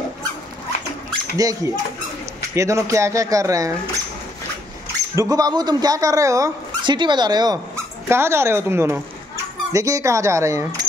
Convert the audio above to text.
देखिए ये दोनों क्या क्या कर रहे हैं। डुग्गू बाबू तुम क्या कर रहे हो? सीटी बजा रहे हो? कहाँ जा रहे हो तुम दोनों? देखिए कहाँ जा रहे हैं।